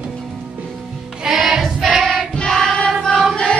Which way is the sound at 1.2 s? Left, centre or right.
Centre.